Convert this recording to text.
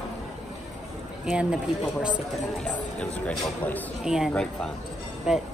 And the people were super nice. Yeah, it was a great little place. And great fun. But